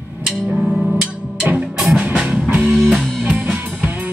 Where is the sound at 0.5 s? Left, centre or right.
Centre.